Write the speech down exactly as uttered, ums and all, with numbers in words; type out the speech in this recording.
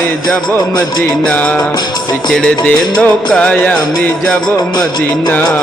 যাব মদিনা। তুই ছেড়ে দে নৌকায়, আমি যাব মদিনা।